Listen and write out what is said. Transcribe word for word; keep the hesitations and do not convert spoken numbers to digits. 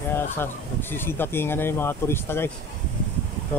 Kaya sa nagsisidatingan na yung mga turista guys. So,